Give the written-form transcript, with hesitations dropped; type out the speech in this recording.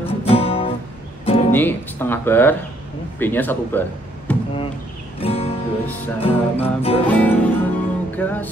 Ini setengah bar, B-nya satu bar. Bersama.